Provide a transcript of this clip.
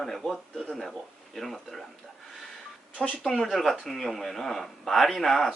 내고 뜯어내고 이런 것들을 합니다. 초식동물들 같은 경우에는 말이나